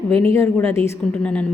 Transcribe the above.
Vinegar కూడా తీసుకుంటున్నాను.